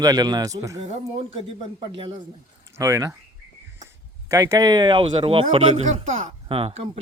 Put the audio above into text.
झालेलं नाही आजपर्यंत. गरम होऊन कधी बंद पडलेलाच नाही. होय ना? काय काय अवजार वापरले न बंद तुम्ही? करता.